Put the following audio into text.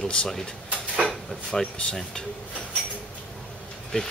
Side at 5%. Big